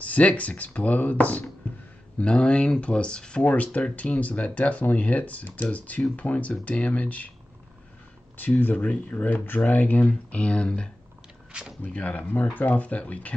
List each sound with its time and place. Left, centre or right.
0.0 s speech: left
2.1 s speech: centre
8.4 s speech: left
11.9 s speech: left